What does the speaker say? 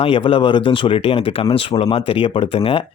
எவ்வளோ வருதுன்னு சொல்லிட்டு எனக்கு கமெண்ட்ஸ் மூலமாக தெரியப்படுத்துங்க.